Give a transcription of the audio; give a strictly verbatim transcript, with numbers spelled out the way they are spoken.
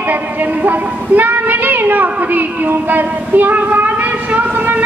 दर्जन भर, ना मिली नौकरी क्यों कर, यहाँ काबिल शोक मना।